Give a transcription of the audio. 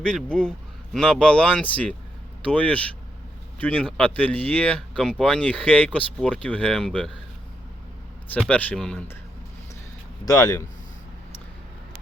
Був на балансі тої ж тюнінг-ательє компанії Heico Sportiv GmbH. Це перший момент. Далі.